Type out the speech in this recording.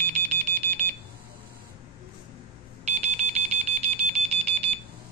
(no speech)